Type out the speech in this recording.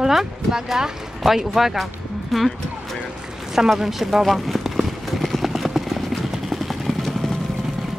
Ola? Uwaga. Oj, uwaga. Mhm. Sama bym się bała.